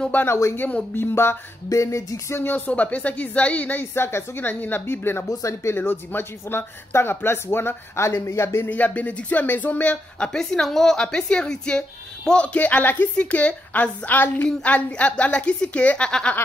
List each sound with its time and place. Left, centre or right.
0.1 s speech: left
1.7 s music: left
2.5 s a woman's voice: left
3.9 s speech: left
5.3 s speech: left
8.6 s a woman's voice: left